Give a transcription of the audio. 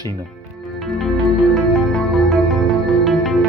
China.